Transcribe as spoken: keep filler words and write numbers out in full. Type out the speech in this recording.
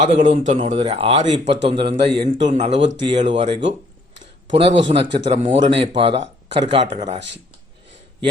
ಪಾದಗಳು ಅಂತ ನೋಡಿದರೆ ಆರು ಇಪ್ಪತ್ತೊಂದರಿಂದ ಎಂಟು ನಲವತ್ತೇಳುವರೆಗೂ ಪುನರ್ವಸು ನಕ್ಷತ್ರ ಮೂರನೇ ಪಾದ, ಕರ್ಕಾಟಕ ರಾಶಿ.